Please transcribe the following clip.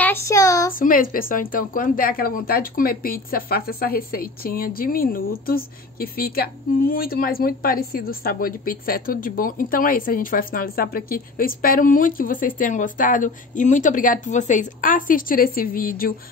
Achou? Isso mesmo, pessoal. Então, quando der aquela vontade de comer pizza, faça essa receitinha de minutos, que fica muito, mas muito parecido o sabor de pizza. É tudo de bom. Então é isso, a gente vai finalizar por aqui. Eu espero muito que vocês tenham gostado e muito obrigada por vocês assistirem esse vídeo.